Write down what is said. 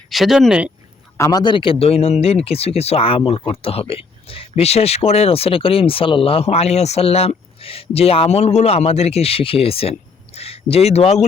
সেজন্যে আমাদেরকে দৈনন্দিন কিছু কিছু আমল করতে হবে। বিশেষ করে রসুল করিম সাল্লাল্লাহু আলাইহি ওয়াসাল্লাম যে আমলগুলো আমাদেরকে শিখিয়েছেন, যেই দোয়াগুলো।